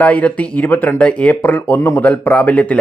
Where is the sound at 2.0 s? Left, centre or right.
Centre.